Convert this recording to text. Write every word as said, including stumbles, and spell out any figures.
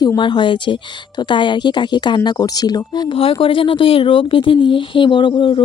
Tumour হয়েছে, তো তাই আর কি কাকি কান্না করছিল। খুব ভয় করে জানো তো এই রোগ ব্যাধি নিয়ে, এই বড় বড়।